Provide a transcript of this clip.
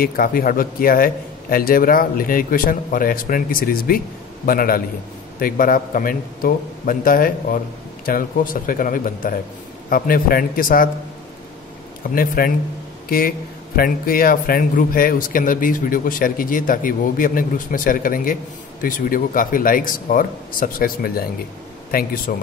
काफ़ी हार्डवर्क किया है, algebra, linear equation और एक्सपोनेंट की सीरीज़ भी बना डाली है। तो एक बार आप कमेंट तो बनता है और चैनल को सब्सक्राइब करना भी बनता है। अपने फ्रेंड के साथ, अपने फ्रेंड के या फ्रेंड ग्रुप है उसके अंदर भी इस वीडियो को शेयर कीजिए ताकि वो भी अपने ग्रुप्स में शेयर करेंगे तो इस वीडियो को काफ़ी लाइक्स और सब्सक्राइब्स मिल जाएंगे। Thank you so much.